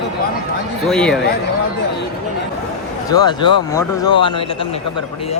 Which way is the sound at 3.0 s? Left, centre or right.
Centre.